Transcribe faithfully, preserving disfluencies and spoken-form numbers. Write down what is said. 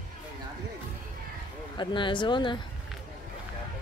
Одна зона.